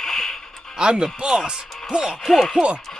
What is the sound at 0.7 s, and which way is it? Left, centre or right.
Speech, right.